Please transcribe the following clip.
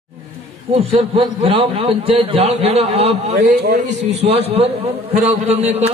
उप सरपंच ग्राम पंचायत जालखेड़ा आपके इस विश्वास पर खरा उतरने का।